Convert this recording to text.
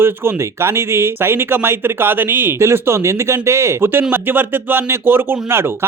కుదుర్చుకుంది. కానీ ఇది సైనిక మైత్రి కాదని తెలుస్తోంది. ఎందుకంటే పుతిన్ మధ్యవర్తిత్వాన్ని కోరుకుంటున్నాడు.